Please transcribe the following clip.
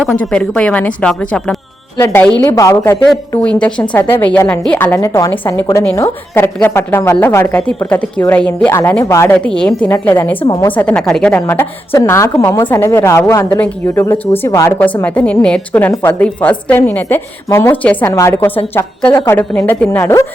కొంచెం పెరిగిపోయావనేసి డాక్టర్ చెప్పడం. ఇలా డైలీ బాబుకైతే 2 ఇంజెక్షన్స్ అయితే వెయ్యాలండి. అలానే టానిక్స్ అన్ని కూడా నేను కరెక్ట్గా పట్టడం వల్ల వాడికైతే ఇప్పటికైతే క్యూర్ అయ్యింది. అలానే వాడైతే ఏం తినట్లేదు అనేసి మమోస్ అయితే నాకు అడిగాడు అనమాట. సో నాకు మమోస్ అనేవి రావు, అందులో ఇంక యూట్యూబ్లో చూసి వాడి కోసం అయితే నేను నేర్చుకున్నాను. For the first time నేనైతే మమోస్ చేశాను వాడి కోసం. చక్కగా కడుపు నిండా తిన్నాడు.